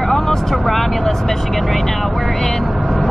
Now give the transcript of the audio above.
We're almost to Romulus, Michigan right now. We're in